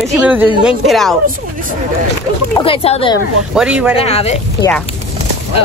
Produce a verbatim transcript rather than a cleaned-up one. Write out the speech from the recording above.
She literally just yanked it out. Okay, tell them. What are you running? Can I have it? Yeah.